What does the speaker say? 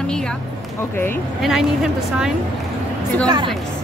Amiga. And I need him to sign his own face.